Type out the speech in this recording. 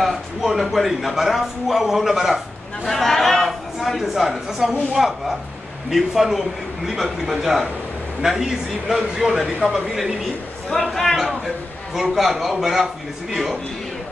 Huwa unakuwa nini? Na barafu au hauna barafu? Na barafu. Asante sana. Sasa huu hapa ni mfano wa mlima Kilimanjaro, na hizi mnazoziona ni kama vile nini? Volcano. Volcano au barafu ile, si ndio?